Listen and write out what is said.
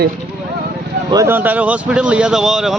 ওই তখন তারে হসপিটাল লইয়া যাওয়া এখন।